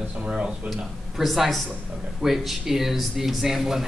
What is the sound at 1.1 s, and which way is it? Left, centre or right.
A man's voice, centre.